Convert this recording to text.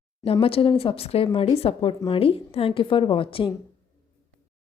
ನಮ್ಮ channel subscribe ಮಾಡಿ, support ಮಾಡಿ. Thank you for watching.